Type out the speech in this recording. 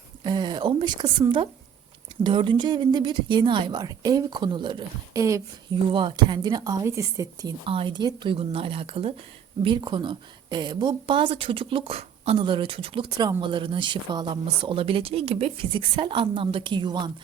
15 Kasım'da dördüncü evinde bir yeni ay var. Ev konuları, ev, yuva, kendine ait hissettiğin, aidiyet duygunla alakalı bir konu. Bu bazı çocukluk anıları, çocukluk travmalarının şifalanması olabileceği gibi fiziksel anlamdaki yuvan,